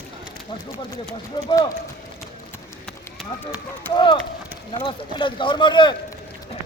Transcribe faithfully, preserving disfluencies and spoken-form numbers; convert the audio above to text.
First group ಬರ್ತೀರಿ, first group. ನಾಲ್ಕು ಇಪ್ಪತ್ತು, ನಲ್ವತ್ತು ಸೆಕೆಂಡ್ ಆಯ್ತು, ಕವರ್ ಮಾಡ್ರಿ.